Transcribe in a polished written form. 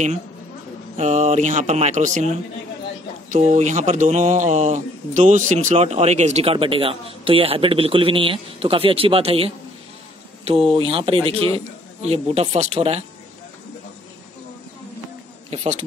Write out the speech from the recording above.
SIM और यहाँ पर माइक्रो सिम, तो यहाँ पर दो सिम स्लॉट और एक SD card बैठेगा। तो ये हाइब्रिड बिल्कुल भी नहीं है, तो काफ़ी अच्छी बात है ये। तो यहाँ पर ये देखिए, ये बूटअप फर्स्ट हो रहा है, ये फर्स्ट।